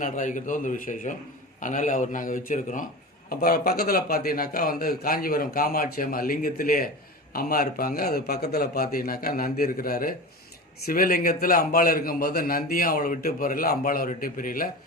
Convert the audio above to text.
நடராஜ்கிறது வந்து விசேஷம். அதனால் அவர் நாங்கள் வச்சுருக்கிறோம். அப்புறம் பக்கத்தில் பார்த்தீங்கன்னாக்கா வந்து காஞ்சிபுரம் காமாட்சி அம்மா லிங்கத்திலே அம்மா இருப்பாங்க. அது பக்கத்தில் பார்த்தீங்கன்னாக்கா நந்தி இருக்கிறாரு. சிவலிங்கத்தில் அம்பாள் இருக்கும்போது நந்தியும் அவளை விட்டு போகிறல, அம்பாள் அவரை விட்டு பிரியல.